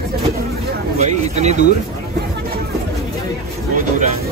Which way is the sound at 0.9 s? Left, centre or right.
Centre.